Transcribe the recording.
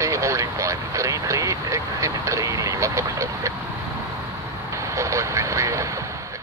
Holding point 33, exit 3 Lima Foxtrot. Holding point 33.